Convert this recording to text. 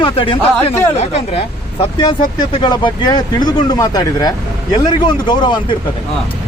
ಮಾತಾಡಿ ಅಂತ ಅಷ್ಟೇ ನಮ್ದು. ಅಷ್ಟೇ ಹೇಳುದು. ಯಾಕಂದ್ರೆ ಸತ್ಯಾಸತ್ಯತೆಗಳ ಬಗ್ಗೆ ತಿಳಿದುಕೊಂಡು ಮಾತಾಡಿದ್ರೆ ಎಲ್ಲರಿಗೂ ಒಂದು ಗೌರವ ಅಂತ ಇರ್ತದೆ.